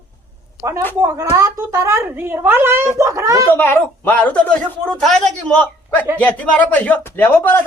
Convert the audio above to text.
પણ બોગડા, તું તારા રેરવા લાયો બોગડા. હું તો મારું તો ડોશી પૂરું થાય ને કે મો કોઈ ઘેરથી મારો પૈસો લેવો પડે.